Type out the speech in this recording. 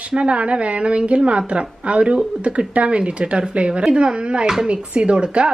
ഓപ്ഷണലാണ്, വേണമെങ്കിൽ മാത്രം ആ ഒരു ഇത് കിട്ടാൻ വേണ്ടിയിട്ട് ഒരു ഫ്ലേവർ. ഇത് നന്നായിട്ട് മിക്സ് ചെയ്ത് കൊടുക്കുക.